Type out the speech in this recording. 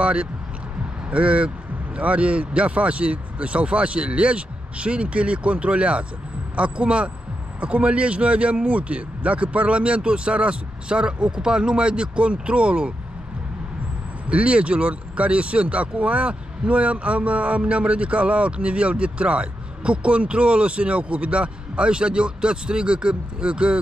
Are de-a face sau face legi și încă le controlează. Acum legi noi avem multe. Dacă Parlamentul s-ar ocupa numai de controlul legilor care sunt acum, noi ne-am ridicat la alt nivel de trai. Cu controlul să ne ocupe, dar aici toți strigă că